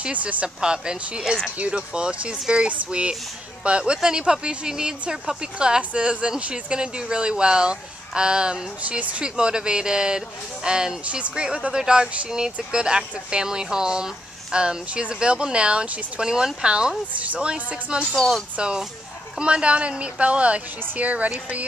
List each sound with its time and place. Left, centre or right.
0.0 s speech: right
0.6 s speech: centre